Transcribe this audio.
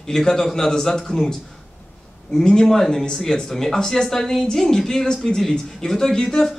Или которых надо заткнуть минимальными средствами, а все остальные деньги перераспределить. И в итоге ИТЭФ